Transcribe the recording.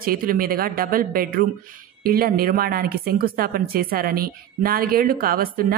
చేతుల మీదుగా double bedroom ఇళ్ల నిర్మాణానికి శంకుస్థాపన చేశారని, 4 ఏళ్లు కావస్తున్నా.